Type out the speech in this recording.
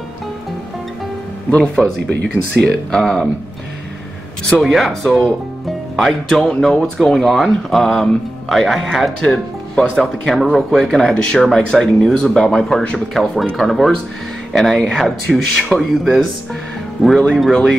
A little fuzzy, but you can see it. So yeah, so I don't know what's going on. I had to bust out the camera real quick, and I had to share my exciting news about my partnership with California Carnivores, and I had to show you this really, really